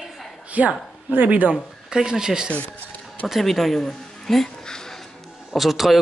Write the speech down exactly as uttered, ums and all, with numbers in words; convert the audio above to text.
Ja, wat heb je dan? Kijk eens naar Chesto. Wat heb je dan, jongen? Nee? Alsof Troy.